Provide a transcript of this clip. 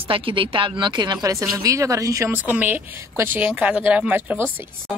Tá aqui deitado, não querendo aparecer no vídeo. Agora a gente vamos comer. Quando chegar em casa eu gravo mais pra vocês.